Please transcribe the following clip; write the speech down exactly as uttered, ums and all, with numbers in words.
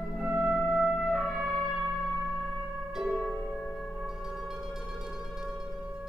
(no speech)